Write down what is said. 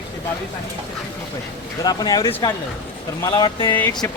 122 आणि 130 रुपये जर आपण ॲव्हरेज काढलं तर मला वाटतं 100.